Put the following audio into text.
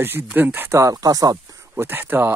جدا تحت القصب وتحت.